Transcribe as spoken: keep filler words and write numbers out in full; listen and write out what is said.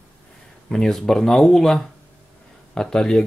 Мне с Барнаула от Олега.